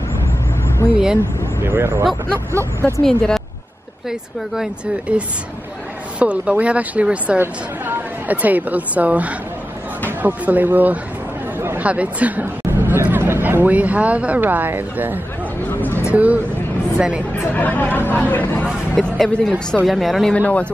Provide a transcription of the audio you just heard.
Muy bien. Me voy a robar. No, no, no, that's me and Gerard. The place we're going to is full, but we have actually reserved a table, so hopefully we'll have it. We have arrived to Zenit. Everything looks so yummy. I don't even know what to